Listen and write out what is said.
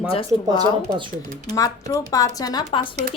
মাত্র 5 আনা 5 রতি। মাত্র 5 আনা 5 রতি।